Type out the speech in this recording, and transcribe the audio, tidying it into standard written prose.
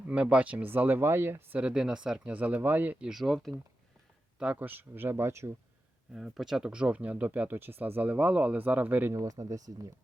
Ми бачимо, заливає, середина серпня заливає і жовтень також вже бачу, початок жовтня до 5 числа заливало, але зараз вирівнялось на 10 днів.